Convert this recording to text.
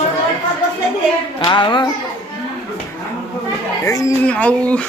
हा मग. माऊ.